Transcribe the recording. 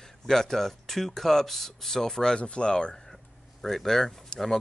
We've got 2 cups self-rising flour right there. I'm going to